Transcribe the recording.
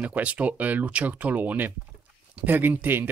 Questo lucertolone, per intendere.